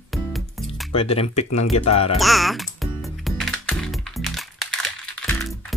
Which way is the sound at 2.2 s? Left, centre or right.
Centre.